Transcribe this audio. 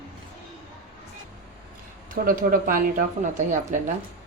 थोडं थोडं पाणी टाकून आता हे आपल्याला.